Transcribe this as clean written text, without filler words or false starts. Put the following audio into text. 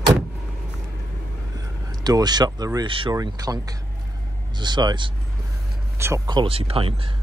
Door shut, the reassuring clunk. As I say, it's top quality paint.